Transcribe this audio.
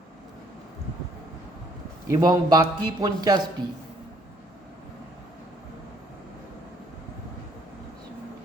এবং বাকি 50টি।